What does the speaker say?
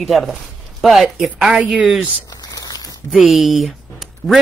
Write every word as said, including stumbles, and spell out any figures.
Tabitha. But if I use the